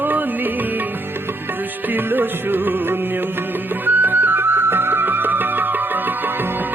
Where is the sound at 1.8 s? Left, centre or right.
Right.